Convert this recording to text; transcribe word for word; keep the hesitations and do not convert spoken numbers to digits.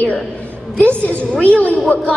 This is really what God.